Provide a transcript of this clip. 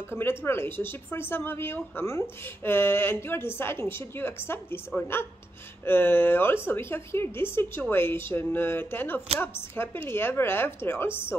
Committed relationship for some of you, and you are deciding should you accept this or not. Also, we have here this situation, Ten of Cups, happily ever after. Also,